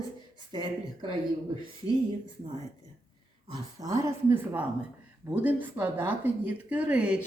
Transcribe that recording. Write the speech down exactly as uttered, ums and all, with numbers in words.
З теплих країв, ви всі їх знаєте. А зараз ми з вами будемо складати, дітки, речі.